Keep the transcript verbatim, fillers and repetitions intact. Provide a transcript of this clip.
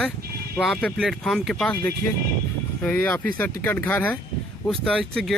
वहाँ पे प्लेटफॉर्म के पास देखिए ये ऑफिस है, टिकट घर है, उस तरह से गेट।